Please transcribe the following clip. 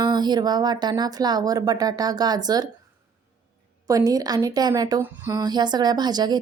हिरवा वाटाणा, फ्लावर, बटाटा, गाजर, पनीर आणि टॅमॅटो ह्या सगळ्या भाज्या घेतल्या.